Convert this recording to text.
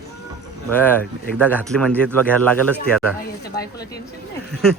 बघ, एकदा घातली म्हणजे तुला घ्यायला लागेलच ती आता. याच्या बायकोला टेन्शन नाही.